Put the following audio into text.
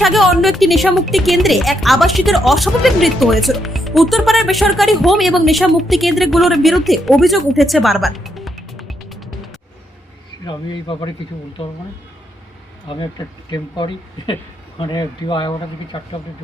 আগে অন্য একটি নেশামুক্তি কেন্দ্রে এক আবাসিকের অস্বাভাবিক মৃত্যু হয়েছিল। উত্তরপাড়ার বেসরকারি হোম এবং নেশামুক্তি কেন্দ্রগুলোর বিরুদ্ধে অভিযোগ উঠেছে বারবার। আমি এই ব্যাপারে কিছু বলতে পারবো না। আমি একটা টেম্পোরারি, মানে দিবা 11টা থেকে 4টা অবধি।